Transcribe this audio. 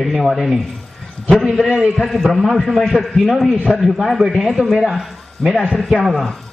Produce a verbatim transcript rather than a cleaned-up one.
लड़ने वाले नहीं। जब इंद्र ने देखा कि ब्रह्मा विष्णु महेश्वर तीनों भी सर झुकाए बैठे हैं तो मेरा मेरा असर क्या होगा।